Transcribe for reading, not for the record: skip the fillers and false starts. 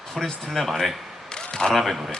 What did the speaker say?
포레스텔라만의 바람의 노래.